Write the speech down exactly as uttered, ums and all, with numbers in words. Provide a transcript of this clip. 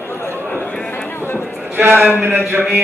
رجاء من الجميع.